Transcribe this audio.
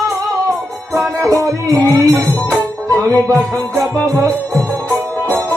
প্রাণে হরি, আমি বাসন বাবা।